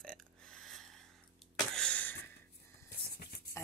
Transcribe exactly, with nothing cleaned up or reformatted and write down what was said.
It.